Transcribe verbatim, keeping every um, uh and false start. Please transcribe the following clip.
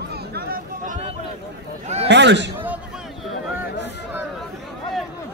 Qolish.